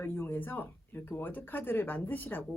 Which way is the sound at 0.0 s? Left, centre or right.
Left.